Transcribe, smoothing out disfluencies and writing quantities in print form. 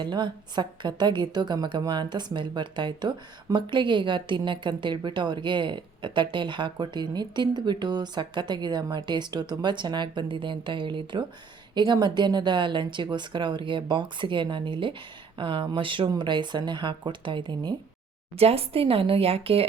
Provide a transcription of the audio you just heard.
ಅಲ್ವಾ, ಸಖತ್ತಾಗಿತ್ತು, ಘಮ ಘಮ ಅಂತ ಸ್ಮೆಲ್ ಬರ್ತಾಯಿತ್ತು. ಮಕ್ಕಳಿಗೆ ಈಗ ತಿನ್ನಕ್ಕಂತೇಳ್ಬಿಟ್ಟು ಅವ್ರಿಗೆ ತಟ್ಟೆಯಲ್ಲಿ ಹಾಕ್ಕೊಟ್ಟಿದ್ದೀನಿ. ತಿಂದುಬಿಟ್ಟು ಸಖತ್ತಾಗಿದೆ ಅಮ್ಮ ಟೇಸ್ಟು, ತುಂಬ ಚೆನ್ನಾಗಿ ಬಂದಿದೆ ಅಂತ ಹೇಳಿದರು. ಈಗ ಮಧ್ಯಾಹ್ನದ ಲಂಚಿಗೋಸ್ಕರ ಅವರಿಗೆ ಬಾಕ್ಸಿಗೆ ನಾನಿಲ್ಲಿ ಮಶ್ರೂಮ್ ರೈಸನ್ನೇ ಹಾಕ್ಕೊಡ್ತಾ ಇದ್ದೀನಿ. ಜಾಸ್ತಿ ನಾನು ಯಾಕೆ